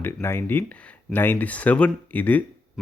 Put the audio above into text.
1997 இது.